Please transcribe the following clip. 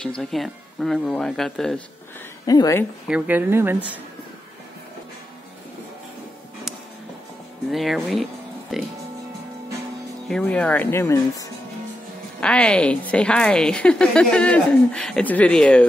I can't remember why I got those. Anyway, here we go to Newman's. There we see. Here we are at Newman's. Hi, say hi. Yeah. It's a video.